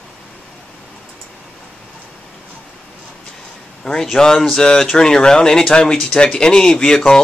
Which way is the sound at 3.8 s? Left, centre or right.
Centre.